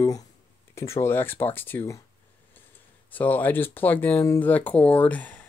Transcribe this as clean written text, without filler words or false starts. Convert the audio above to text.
Control the Xbox 2. So I just plugged in the cord.